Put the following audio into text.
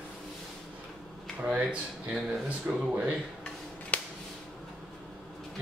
All right, and then this goes away.